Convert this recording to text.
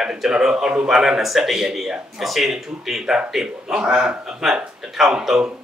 ကျွန်တော်တို့အော်တိုဘာလ21ရက်နေ့ကကချင်အထူးဒေတာ1ပေါ့နော်အမှတ်1003။